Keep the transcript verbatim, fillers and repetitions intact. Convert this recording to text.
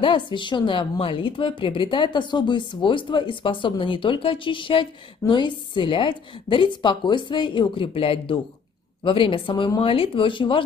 Освященная молитвой, приобретает особые свойства и способна не только очищать, но и исцелять, дарить спокойствие и укреплять дух. Во время самой молитвы очень важно